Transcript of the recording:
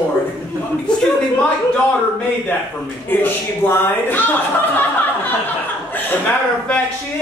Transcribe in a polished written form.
Excuse me, my daughter made that for me. Is she blind? As a matter of fact, she